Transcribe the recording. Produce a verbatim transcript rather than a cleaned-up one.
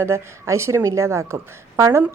ഐശ്വര്യം ഇല്ലാതാക്കും. പണം.